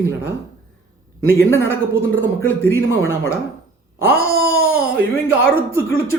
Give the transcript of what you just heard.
இன்னைக்கு என்ன நடக்க போகுதுன்றத மக்களுக்கு தெரியணுமா வேணாமாடா? இவங்க அறுத்து கிழிச்சு.